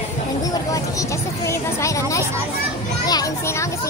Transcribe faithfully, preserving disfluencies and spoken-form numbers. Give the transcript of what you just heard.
When we would go out to eat, just the three of us, right? A nice, yeah, in Saint Augustine.